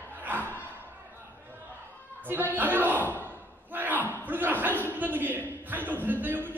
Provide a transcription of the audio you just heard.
千葉だけどお前らこれから配信見た時、カイドウ絶対呼ぶんじゃ。